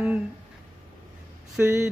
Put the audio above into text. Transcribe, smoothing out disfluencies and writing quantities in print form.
C.